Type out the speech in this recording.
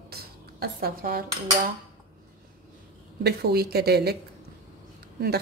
الصفار وبال fouet كذلك.